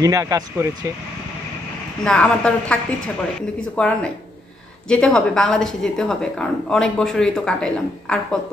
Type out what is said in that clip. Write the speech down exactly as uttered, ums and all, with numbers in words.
ঘৃণা কাজ করেছে। না, আমার তো আরো থাকতে ইচ্ছা করে, কিন্তু কিছু করার নাই, যেতে হবে, বাংলাদেশে যেতে হবে, কারণ অনেক বছরই তো কাটাইলাম, আর কত।